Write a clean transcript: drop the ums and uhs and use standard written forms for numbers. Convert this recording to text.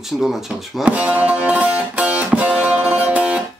İçinde olan çalışma.